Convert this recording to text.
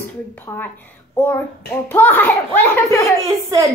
Pot or pot, whatever. Big is said.